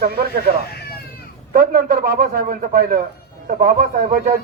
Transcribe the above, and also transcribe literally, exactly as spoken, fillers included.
संघर्ष करा. तदनंतर बाबासाहेबांचं पाहिलं तर बाबासाहेबांच्या.